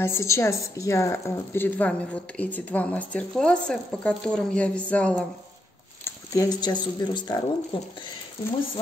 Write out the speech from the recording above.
А сейчас я перед вами вот эти два мастер-класса, по которым я вязала. Вот я сейчас уберу сторонку, и мы с